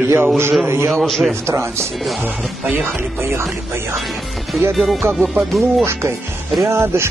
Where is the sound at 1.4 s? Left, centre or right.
Right.